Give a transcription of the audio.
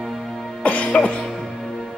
(no speech)